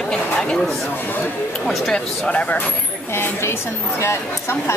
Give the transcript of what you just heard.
Chicken nuggets or strips, whatever. And Jason's got some kind